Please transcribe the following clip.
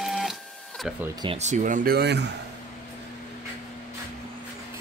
Definitely can't see what I'm doing.